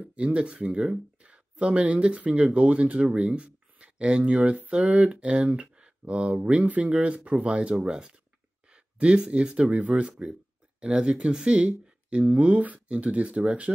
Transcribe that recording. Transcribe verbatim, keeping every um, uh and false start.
Index finger. Thumb and index finger goes into the rings, and your third and, uh, ring fingers provides a rest. This is the reverse grip. And as you can see, it moves into this direction.